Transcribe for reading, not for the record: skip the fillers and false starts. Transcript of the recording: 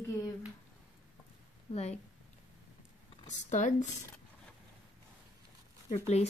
Give like studs, replace.